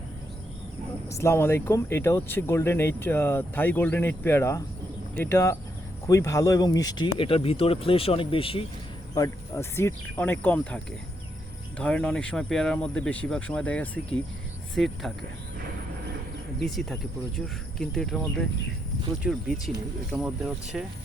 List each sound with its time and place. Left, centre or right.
1.0 s speech: centre
11.8 s speech: centre
16.6 s speech: centre